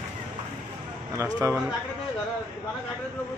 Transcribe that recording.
रास्ता बंद।